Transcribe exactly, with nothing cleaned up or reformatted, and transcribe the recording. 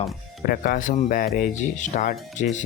ప్రకాశం బ్యారేజీ start చేసి.